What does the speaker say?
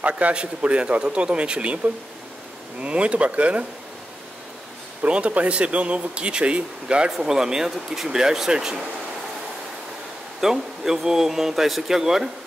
A caixa aqui por dentro, ela tá totalmente limpa, muito bacana, pronta para receber um novo kit aí, garfo, rolamento, kit embreagem certinho. Então eu vou montar isso aqui agora.